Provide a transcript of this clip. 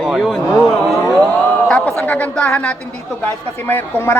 Ayun. Tapos ang kagandahan natin dito guys, kasi kung marami